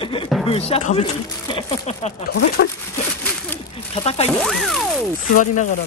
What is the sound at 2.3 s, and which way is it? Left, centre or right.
Speech, left.